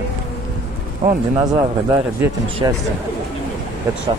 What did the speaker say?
Вон динозавры дарят детям счастье. Это.